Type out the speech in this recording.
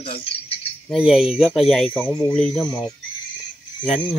Nó dày rất là dày, còn cái bu ly nó một gánh.